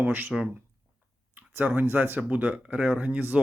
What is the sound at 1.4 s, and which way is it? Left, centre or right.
Speech, right.